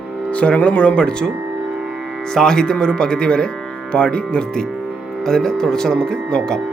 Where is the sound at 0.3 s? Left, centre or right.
Left.